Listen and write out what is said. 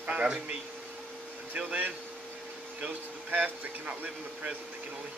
Finally meet. Until then, ghosts of the past that cannot live in the present. They can only